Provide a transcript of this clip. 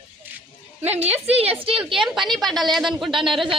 మేము ఎస్సీ ఎస్టీలకి ఏం పని పడ్డ లేదనుకుంటున్నారు సార్.